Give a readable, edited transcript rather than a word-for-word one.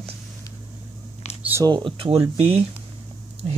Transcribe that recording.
So it will be.